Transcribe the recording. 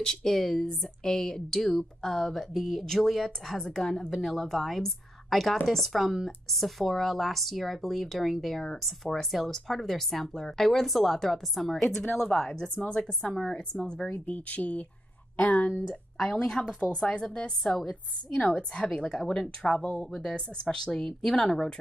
Which is a dupe of the Juliette Has a Gun Vanilla Vibes. I got this from Sephora last year, I believe, during their Sephora sale. It was part of their sampler. I wear this a lot throughout the summer. It's vanilla vibes. It smells like the summer. It smells very beachy. And I only have the full size of this, so it's, you know, it's heavy. Like I wouldn't travel with this, especially even on a road trip.